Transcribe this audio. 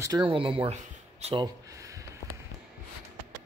Steering wheel no more. So.